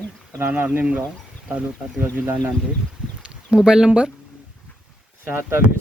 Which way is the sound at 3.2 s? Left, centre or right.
Centre.